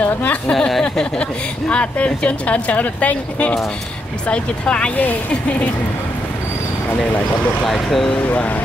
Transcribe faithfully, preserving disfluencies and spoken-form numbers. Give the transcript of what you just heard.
ច្រើនណា ហ្នឹងហើយ អត់ទេជនច្រើនច្រើនទៅទិញមិនសូវជាថ្លៃទេ អានេះកន្លែងគាត់លក់ផ្លែឈើបាទ។